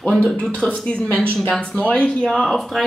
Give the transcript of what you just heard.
Und du triffst diesen Menschen ganz neu hier auf 3